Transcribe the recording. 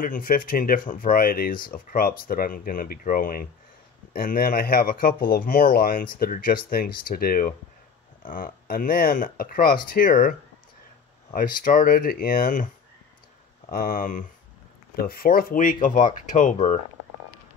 115 different varieties of crops that I'm going to be growing. And then I have a couple of more lines that are just things to do. And then across here, I started in the fourth week of October.